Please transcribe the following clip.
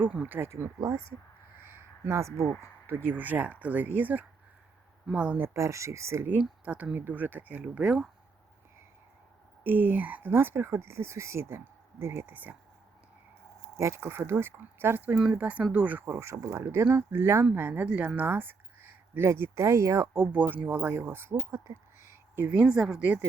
Другому, третьому класі. У нас був тоді вже телевізор, мало не перший в селі. Тато мій дуже таке любив. І до нас приходили сусіди дивитися. Дядько Федосько, царство йому небесне, дуже хороша була людина для мене, для нас, для дітей. Я обожнювала його слухати. І він завжди